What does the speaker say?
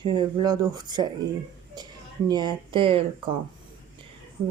W lodówce i nie tylko.